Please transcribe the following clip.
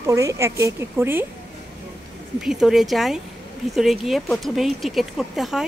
পরে একে একে করে ভিতরে যায়। ভিতরে গিয়ে প্রথমেই টিকিট করতে হয়।